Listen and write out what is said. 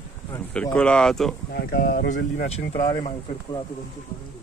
Un percolato. Manca la rosellina centrale, ma è un percolato quanto.